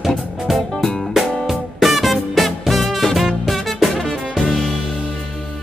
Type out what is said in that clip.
(no speech)